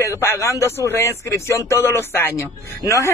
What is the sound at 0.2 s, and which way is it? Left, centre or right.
Speech, left.